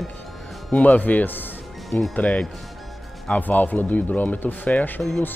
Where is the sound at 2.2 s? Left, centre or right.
Left.